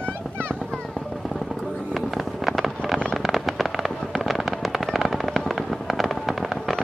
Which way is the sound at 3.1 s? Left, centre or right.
Centre.